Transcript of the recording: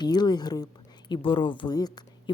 Білий гриб, і боровик, і